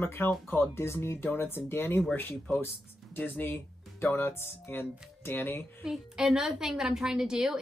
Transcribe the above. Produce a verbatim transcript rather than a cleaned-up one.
Account called Disney Donuts and Danny, where she posts Disney, Donuts, and Danny. Another thing that I'm trying to do.